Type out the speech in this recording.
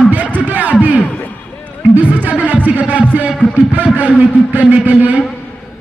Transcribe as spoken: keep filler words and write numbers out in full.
देख चुके हैं अभी डीसी चांदिल एफसी की तरफ से कीपर गए हुए किक करने के लिए।